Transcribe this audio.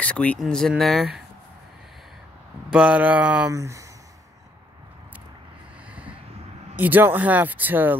Squeakings in there. But, you don't have to